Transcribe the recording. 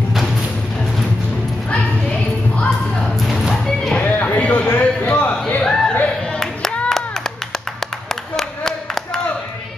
Nice, Dave. Awesome. 1 minute. Yeah. There you go, Dave. Come on. Yeah. Good job. Let's go, Dave. Let's go.